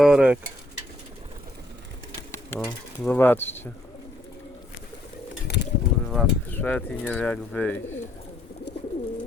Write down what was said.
Orek. O, zobaczcie. Kurwa, wszedł i nie wie, jak wyjść.